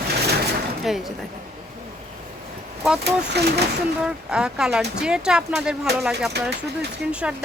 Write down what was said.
এই যে দেখেন কত সুন্দর সুন্দর কালার, যেটা আপনাদের ভালো লাগে আপনারা শুধু স্ক্রিনশট।